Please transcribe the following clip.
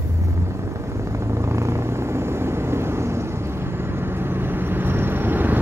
(no speech)